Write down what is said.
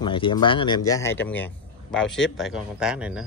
Này thì em bán anh em giá 200.000, bao ship tại con tá này nó.